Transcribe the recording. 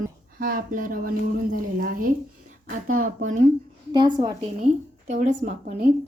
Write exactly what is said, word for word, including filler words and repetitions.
हा आपला रवा निवडून झालेला आहे. आता आपण त्याच वाटीने तेवढ्याच मापाने.